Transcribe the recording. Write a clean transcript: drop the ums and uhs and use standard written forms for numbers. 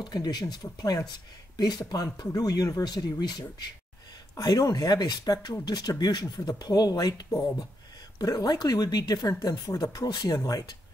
Conditions for plants based upon Purdue University research. I don't have a spectral distribution for the pole light bulb, but it likely would be different than for the Procyon light.